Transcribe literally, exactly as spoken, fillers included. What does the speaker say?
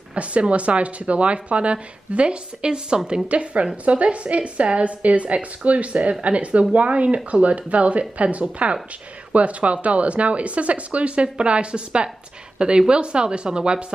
A similar size to the Life Planner. This is something different. So this, it says, is exclusive, and it's the wine coloured velvet pencil pouch, worth twelve dollars. Now it says exclusive, but I suspect that they will sell this on the website.